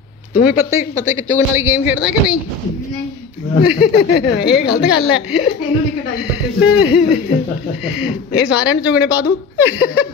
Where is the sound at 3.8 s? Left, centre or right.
Left.